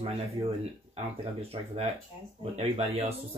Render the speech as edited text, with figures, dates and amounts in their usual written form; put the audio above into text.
My nephew, and I don't think I'll get a strike for that. But everybody else.